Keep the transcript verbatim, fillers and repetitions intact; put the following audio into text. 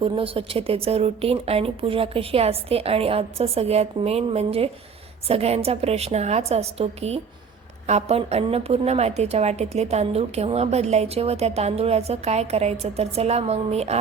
पूर्ण स्वच्छतेचं रुटीन आणि पूजा कशी असते. आणि आजचं सगळ्यात मेन म्हणजे सगळ्यांचा प्रश्न हाच असतो की आपण अन्नपूर्णा मातेच्या वाटीतले तांदूळ केव्हा बदलायचे व त्या तांदूळाचं काय करायचं. तर चला मग मी आज.